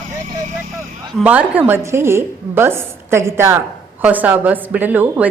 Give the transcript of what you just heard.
ಮಾರ್ಗ ಮಧ್ಯೆಯೇ ಬಸ್ ಸ್ಥಗಿತ, ಹೊಸ ಬಸ್ ಬಿಡಲು.